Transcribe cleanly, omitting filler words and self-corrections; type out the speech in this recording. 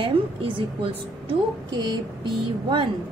M is equals to Kp1.